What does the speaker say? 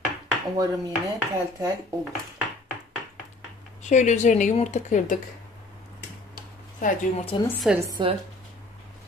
Umarım yine tel tel olur. Şöyle üzerine yumurta kırdık. Sadece yumurtanın sarısı.